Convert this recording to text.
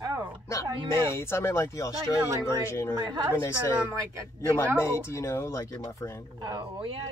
Oh. Not mates. I meant like the Australian version, or when they say, like, you're my mate, you know, like you're my friend. Oh, well, yeah.